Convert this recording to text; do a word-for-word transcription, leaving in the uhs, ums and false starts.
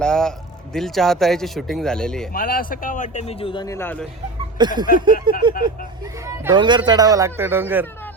दिल चाहता याची शूटिंग झालेली आहे. मला असं का वाटतं मी जीवदानीला आलोय? डोंगर चढावं लागतंय, डोंगर.